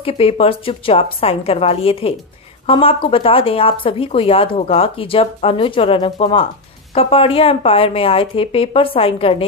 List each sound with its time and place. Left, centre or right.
0.0 s speech: left